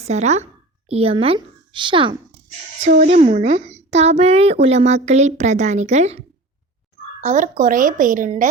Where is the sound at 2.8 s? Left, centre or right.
Right.